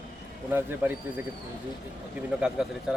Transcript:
ওনার যে বাড়িতে যে বিভিন্ন গাছগাছালি চারা।